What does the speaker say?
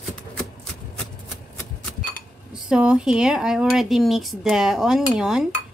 So here I already mixed the onion.